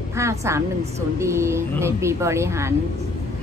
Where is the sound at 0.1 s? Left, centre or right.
Centre.